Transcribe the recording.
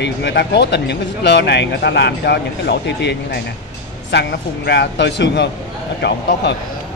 Thì người ta cố tình những cái lơ này người ta làm cho những cái lỗ tia tia như này nè, xăng nó phun ra tơi xương hơn, nó trộn tốt hơn.